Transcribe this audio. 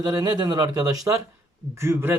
Ne denir arkadaşlar? Gübre.